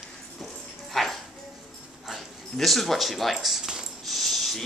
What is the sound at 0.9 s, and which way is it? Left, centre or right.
Dog, centre.